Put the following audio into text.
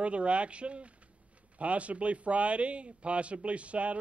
Further action, possibly Friday, possibly Saturday.